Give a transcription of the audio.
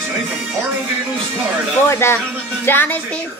From Coral Gables, Florida, Jonathan.